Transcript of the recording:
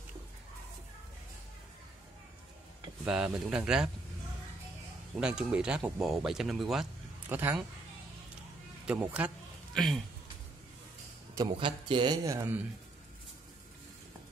Và mình cũng đang ráp, cũng đang chuẩn bị ráp một bộ 750W có thắng cho một khách, chế.